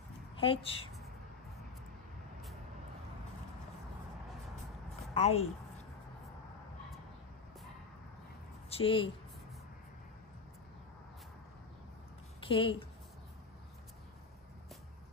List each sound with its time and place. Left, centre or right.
0.4 s speech: centre
5.1 s a sound: centre
8.6 s speech: centre
12.4 s speech: centre